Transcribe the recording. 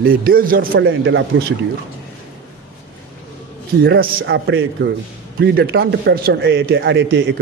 Les deux orphelins de la procédure qui restent après que plus de 30 personnes aient été arrêtées et que